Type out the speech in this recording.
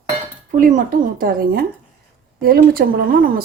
புளி மட்டும் ஊற்றாதீங்க. எலுமிச்சம்பழமும் நம்ம